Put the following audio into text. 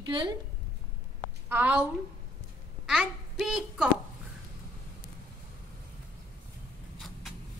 Eagle, owl and peacock.